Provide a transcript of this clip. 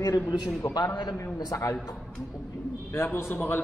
Revolusyon ko, parang alam mo yung nasakal. Kaya po sumakal.